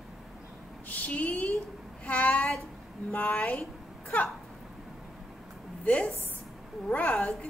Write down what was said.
She had my cup. This rug.